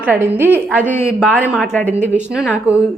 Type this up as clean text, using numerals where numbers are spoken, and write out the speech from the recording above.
మాట్లాడింది, అది బాగానే మాట్లాడింది విష్ణు. నాకు.